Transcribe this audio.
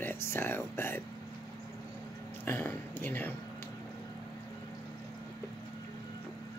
It. So, but, you know.